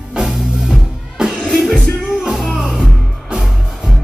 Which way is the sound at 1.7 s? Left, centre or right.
Centre.